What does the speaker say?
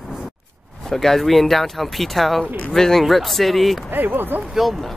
So guys, we in downtown P-Town visiting Rip City. Hey, whoa, don't film them.